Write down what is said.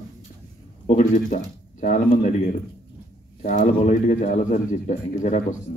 ఒకటి చెప్తా, చాలామంది అడిగారు, చాలా పొలైట్గా చాలాసార్లు చెప్పా, ఇంకా చిరాకు వస్తుంది.